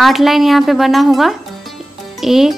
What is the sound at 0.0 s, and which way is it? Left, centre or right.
A woman's voice, centre.